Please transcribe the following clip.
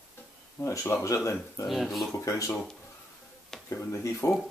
Right, so that was it then. Yes. The local council giving the heave-ho.